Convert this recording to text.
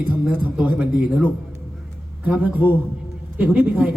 ทำเนื้อทำตัวให้มันดีนะลูก ครับท่านครู เด็กคนนี้เป็นใคร